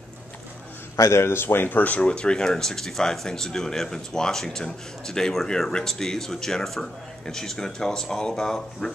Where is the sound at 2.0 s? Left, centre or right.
Centre.